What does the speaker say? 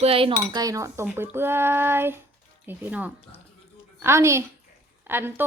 ปื่อยน่องไก่เนาะต้มเปื่อยๆนี่พี่น้อง เอานี่ อันต